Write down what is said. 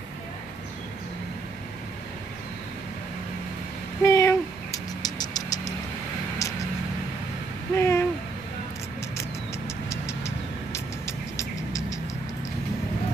Meow. Meow.